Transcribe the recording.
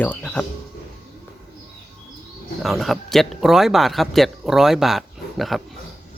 ยวนะครับ เอานะครับ700 บาทครับ700 บาทนะครับ